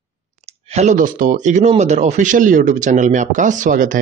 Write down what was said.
Hello दोस्तों, IGNOU mother official YouTube channel में आपका स्वागत है।